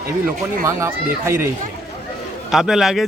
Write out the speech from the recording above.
એવી લોકોની માંગ દેખાઈ રહી છે. આપને લાગે?